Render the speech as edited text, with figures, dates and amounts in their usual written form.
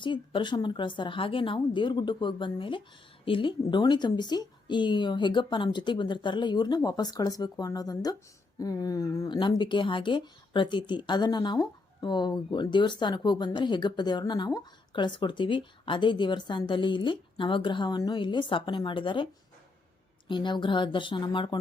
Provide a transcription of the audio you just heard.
ಪರಶುರಾಮನ ಕಳಿಸ್ತಾರೆ. ಹಾಗೆ ನಾವು ದೇವ್ರ ಗುಡ್ಡಕ್ಕೆ ಹೋಗಿ ಬಂದಮೇಲೆ ಇಲ್ಲಿ ಡೋಣಿ ತುಂಬಿಸಿ ಈ ಹೆಗ್ಗಪ್ಪ ನಮ್ಮ ಜೊತೆಗೆ ಬಂದಿರ್ತಾರಲ್ಲ, ಇವ್ರನ್ನ ವಾಪಸ್ ಕಳಿಸ್ಬೇಕು ಅನ್ನೋದೊಂದು ನಂಬಿಕೆ ಹಾಗೆ ಪ್ರತೀತಿ. ಅದನ್ನು ನಾವು ದೇವಸ್ಥಾನಕ್ಕೆ ಹೋಗಿ ಬಂದಮೇಲೆ ಹೆಗ್ಗಪ್ಪ ದೇವ್ರನ್ನ ನಾವು ಕಳಿಸ್ಕೊಡ್ತೀವಿ. ಅದೇ ದೇವಸ್ಥಾನದಲ್ಲಿ ಇಲ್ಲಿ ನವಗ್ರಹವನ್ನು ಇಲ್ಲಿ ಸ್ಥಾಪನೆ ಮಾಡಿದ್ದಾರೆ. ಈ ನವಗ್ರಹ ದರ್ಶನ ಮಾಡ್ಕೊಂಡು.